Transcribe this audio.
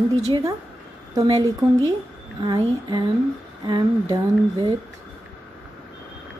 दीजिएगा। तो मैं लिखूँगी I am done with।